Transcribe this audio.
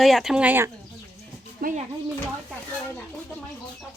เลยอะทำไงอะ ไม่อยากให้มินน้อยกลับเลยนะอุ้ยทำไมหอม